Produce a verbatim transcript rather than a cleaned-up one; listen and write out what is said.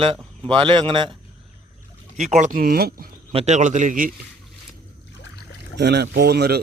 വല അങ്ങനെ ഈ കുളത്തിൽ നിന്നും മറ്റേ കുളത്തിലേക്ക് ഇങ്ങനെ പോകുന്നൊരു.